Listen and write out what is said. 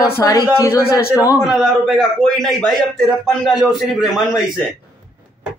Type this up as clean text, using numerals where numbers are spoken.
सारी चीजों से स्ट्रॉन्ग। 53,000 रुपए का कोई नहीं भाई, अब 53 का लो सिर्फ रहमान भाई से।